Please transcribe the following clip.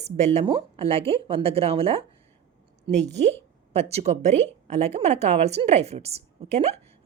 బెల్లము, అలాగే 100 గ్రాముల నెయ్యి, పచ్చి కొబ్బరి, అలాగే మనకు కావాల్సిన డ్రై ఫ్రూట్స్. ఓకేనా?